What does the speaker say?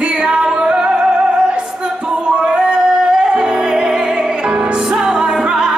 The hours slip away, so I